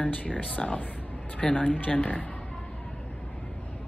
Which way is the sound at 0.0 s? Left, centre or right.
Left.